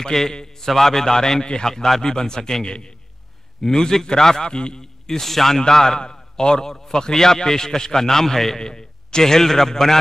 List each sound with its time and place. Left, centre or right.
0.0 s a man's voice: centre
3.6 s a man's voice: centre
5.2 s a man's voice: centre
5.6 s a man's voice: centre